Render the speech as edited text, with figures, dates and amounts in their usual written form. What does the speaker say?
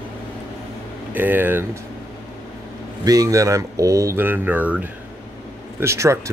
And being that I'm old and a nerd, this truck to